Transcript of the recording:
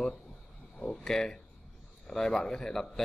Ok, ở đây bạn có thể đặt tên.